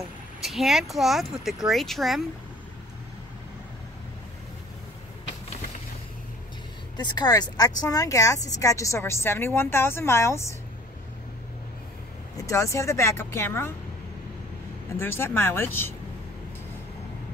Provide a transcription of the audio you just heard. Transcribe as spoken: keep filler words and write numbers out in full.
Tan cloth with the gray trim. This car is excellent on gas. It's got just over seventy-one thousand miles. It does have the backup camera. And there's that mileage.